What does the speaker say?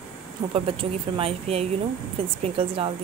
ऊपर बच्चों की फरमाइश भी है, you know, sprinkles डाल।